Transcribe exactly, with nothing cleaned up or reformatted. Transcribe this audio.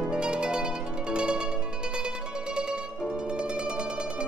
(no speech)